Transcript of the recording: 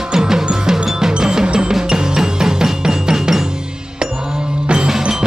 (no speech)